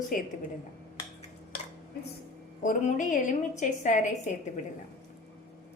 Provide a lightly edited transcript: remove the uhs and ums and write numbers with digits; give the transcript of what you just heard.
சேர்த்து விடலாம். ஒரு முடி எலுமிச்சை சாறை சேர்த்து விடலாம்.